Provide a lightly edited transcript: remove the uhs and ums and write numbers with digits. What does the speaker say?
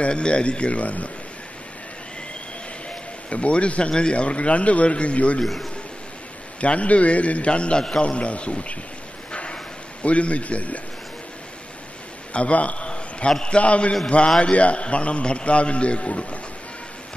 എന്റെ അരിക്കൽ വന്നു. അപ്പോൾ ഒരു സംഗതി, അവർക്ക് രണ്ടുപേർക്കും ജോലിയാണ്. രണ്ടുപേരും രണ്ട് അക്കൗണ്ടാണ് സൂക്ഷിക്കും, ഒരുമിച്ചല്ല. അപ്പം ഭർത്താവിന് ഭാര്യ പണം ഭർത്താവിന്റെ കൊടുക്കണം.